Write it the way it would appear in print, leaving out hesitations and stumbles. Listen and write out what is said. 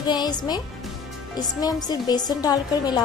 रहे हैं इसमें हम सिर्फ बेसन डालकर मिला।